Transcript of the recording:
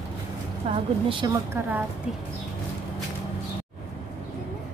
Pagod na siya magkarate.